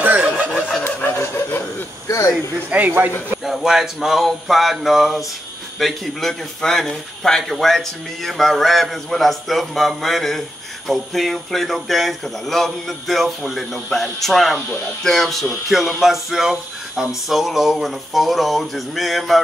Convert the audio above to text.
Hey, why you gotta watch my own partners? They keep looking funny. Pocket watching me in my rappings when I stuff my money. Hope he don't play no games, cause I love him to death. Won't let nobody try him, but I damn sure kill him myself. I'm solo in a photo, just me and my